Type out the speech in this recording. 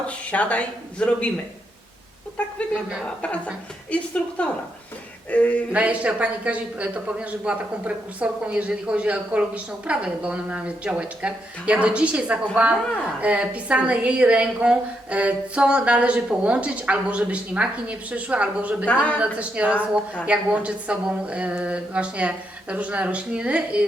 Siadaj, zrobimy. No tak wyglądała praca instruktora. No ja jeszcze o pani Kazi to powiem, że była taką prekursorką, jeżeli chodzi o ekologiczną uprawę, bo ona miała działeczkę. Tak. Ja do dzisiaj zachowałam pisane jej ręką, co należy połączyć, albo żeby ślimaki nie przyszły, albo żeby inne coś nie rosło, jak łączyć z sobą właśnie różne rośliny.